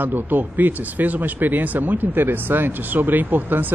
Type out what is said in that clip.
Dr. Pitts fez uma experiência muito interessante sobre a importância